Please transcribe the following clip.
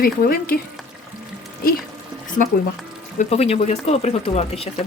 2 хвилинки і смакуємо. Ви повинні обов'язково приготувати. Щас я.